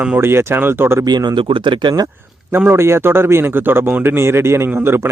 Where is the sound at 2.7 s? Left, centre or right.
Right.